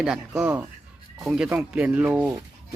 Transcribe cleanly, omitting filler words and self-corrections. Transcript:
ดัดก็คงจะต้องเปลี่ยนโล